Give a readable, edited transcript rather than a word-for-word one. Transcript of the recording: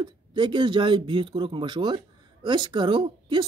تہٕ أکِس جایہِ بِہِتھ کوٚرُکھ مشورٕ، أسۍ کرو تِژھ۔